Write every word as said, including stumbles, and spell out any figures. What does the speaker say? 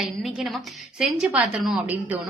இன்னைக்கு நம்ம செஞ்சு பாத்திரணும் அப்படின்னு தோணும்.